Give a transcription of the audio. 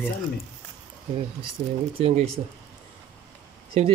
Ito yan guys. Oh. Siyempre.